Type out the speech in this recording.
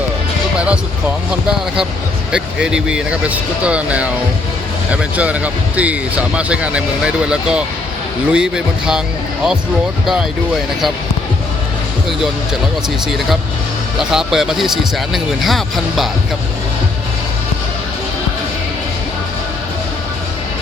รุ่นใหม่ล่าสุดของ Honda นะครับ XADV นะครับ เป็นสกูตเตอร์แนว Adventure นะครับ ที่สามารถใช้งานในเมืองได้ด้วย แล้วก็ลุยไปบนทางออฟโรดได้ด้วยนะครับ เครื่องยนต์ 700 กว่าซีซีนะครับ ราคาเปิดมาที่ 415,000 บาทครับ